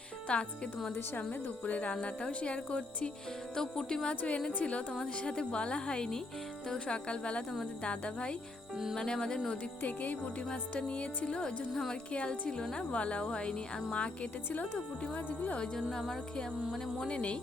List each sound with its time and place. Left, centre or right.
0.3 s a woman's voice: left
1.3 s a woman's voice: left; by 4.1 s centre
4.1 s a woman's voice: left
8.7 s cricket: centre
9.0 s speech: centre
9.8 s a woman's voice: left
11.7 s a woman's voice: centre
12.1 s a woman's voice: left
15.9 s speech: centre
17.1 s a woman's voice: left